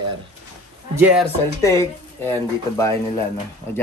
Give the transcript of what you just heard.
JR Celtic. Ayan, dito bahay nila, no? O,